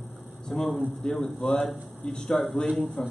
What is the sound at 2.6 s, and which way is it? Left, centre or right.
Speech, left.